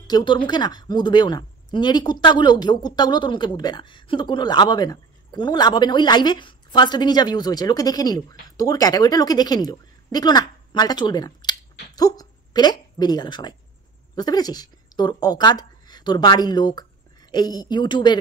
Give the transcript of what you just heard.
কেউ তোর মুখে না মুদবেও না, নেড়ি কুত্তাগুলো, ঘেউ কুত্তাগুলো তোর মুখে মুদবে না, কিন্তু কোনো লাভ হবে না, কোনো লাভ হবে না। ওই লাইভে ফার্স্ট দিনই যা ভিউজ হয়েছে, লোকে দেখে নিল তোর ক্যাটাগরিটা, লোকে দেখে নিল, দেখলো না মালটা চলবে না, থুক ফেলে বেরিয়ে গেল সবাই। বুঝতে পেরেছিস তোর অকাদ, তোর বাড়ির লোক, এই ইউটিউবের।